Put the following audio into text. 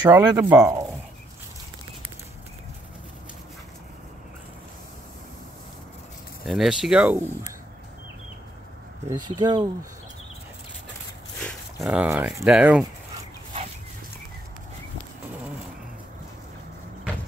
Charlie the ball. And there she goes. There she goes. All right, down.